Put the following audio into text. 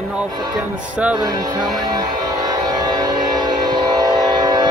Norfolk and Southern coming.